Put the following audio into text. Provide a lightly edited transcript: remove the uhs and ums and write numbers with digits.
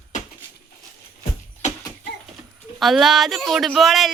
അല്ല, അത് ഫുട്ബോൾ.